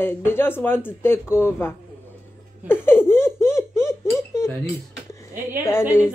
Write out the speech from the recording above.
They just want to take over. Pennies. Yeah, Pennies.